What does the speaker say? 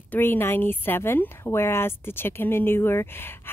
$3.97, whereas the chicken manure